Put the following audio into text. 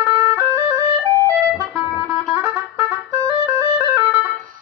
(no speech)